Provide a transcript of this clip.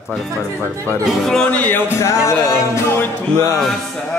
Para. O clone é um cara muito massa.